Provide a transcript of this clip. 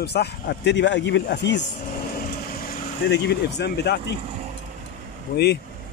صح. ابتدي بقى أجيب القفيز، ابتدي أجيب الافزان بتاعتي وإيه.